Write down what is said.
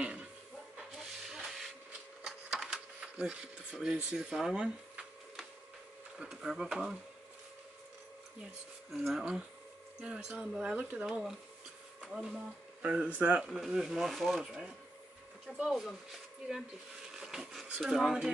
Look, did you see the fog one? With the purple fog? Yes. And that one? No, I saw them, but I looked at all of them. I love them all. Or is that, there's more photos, right? That's all of them. These are empty. So they're all here.